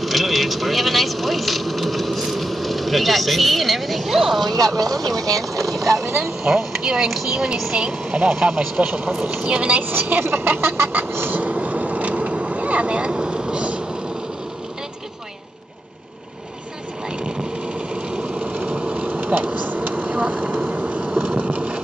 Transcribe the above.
I know, you inspired me. You have a nice voice. You got key and everything. No, you got rhythm. You were dancing. You got rhythm. All right. You are in key when you sing. I know, I found my special purpose. You have a nice timbre. Yeah, man. And it's good for you. What's not to like? Thanks. You're welcome.